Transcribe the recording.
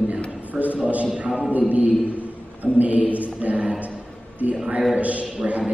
Now? First of all, she'd probably be amazed that the Irish were having